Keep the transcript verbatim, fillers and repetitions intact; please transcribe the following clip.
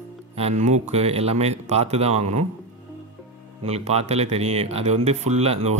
And மூக்கு எல்லாமே பார்த்து தான் வாங்கணும். உங்களுக்கு பார்த்தாலே தெரியும். அது வந்து ஃபுல்லாக அந்த.